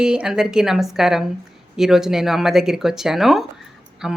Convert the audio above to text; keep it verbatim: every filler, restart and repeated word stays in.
అందరికీ నమస్కారం. ఈరోజు నేను అమ్మ దగ్గరికి వచ్చాను. అమ్మ.